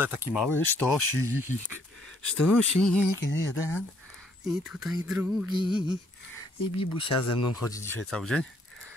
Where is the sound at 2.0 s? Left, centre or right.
Centre.